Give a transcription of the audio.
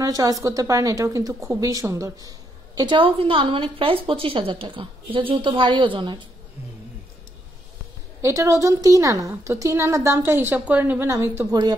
Choice করতে পারেন, এটাও কিন্তু খুবই সুন্দর। এটাও কিন্তু আনুমানিক প্রাইস 25,000 টাকা। এটা যেহেতু ভারী ওজনের, এটার ওজন 3 আনা, তো 3 আনার দামটা হিসাব করে নেবেন। আমি একটু ভরি।